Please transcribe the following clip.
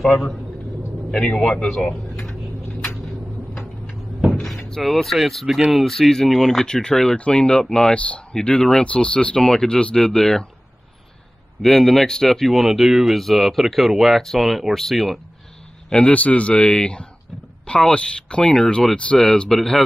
Fiber, and you can wipe those off. So let's say it's the beginning of the season, you want to get your trailer cleaned up nice. You do the rinseless system like I just did there. Then the next step you want to do is put a coat of wax on it or sealant. And this is a polish cleaner is what it says, but it has